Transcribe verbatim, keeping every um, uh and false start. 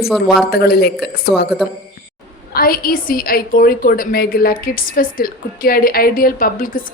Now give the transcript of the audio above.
Four വാർത്തകളിലേക്ക് സ്വാഗതം. I E C I Kozhikode മേഖല കിഡ്സ് ഫെസ്റ്റിൽ കുറ്റ്യാടി ഐഡിയൽ പബ്ലിക്.